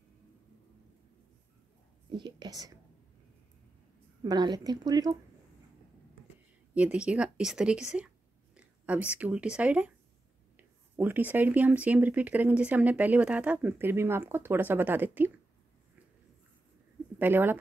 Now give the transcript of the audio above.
ये ऐसे बना लेते हैं पूरी रो। ये देखिएगा इस तरीके से। अब इसकी उल्टी साइड है, उल्टी साइड भी हम सेम रिपीट करेंगे जैसे हमने पहले बताया था, फिर भी मैं आपको थोड़ा सा बता देती हूँ। पहले वाला।